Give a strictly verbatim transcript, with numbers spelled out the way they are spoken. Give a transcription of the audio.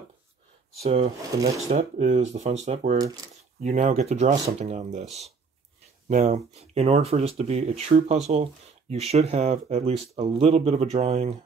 So the next step is the fun step where you now get to draw something on this. Now, in order for this to be a true puzzle, you should have at least a little bit of a drawing.